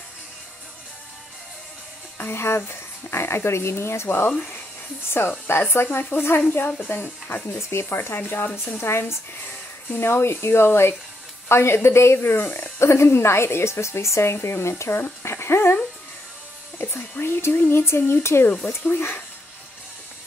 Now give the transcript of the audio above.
I go to uni as well, so that's like my full-time job, but then how can this be a part-time job? And sometimes, you know, you go like, on the day of your, the night that you're supposed to be studying for your midterm, it's like, what are you doing, Nancy, on YouTube? What's going on?